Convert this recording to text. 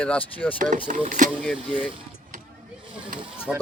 রাষ্ট্রীয় স্বয়ংসেবক সংঘের যে।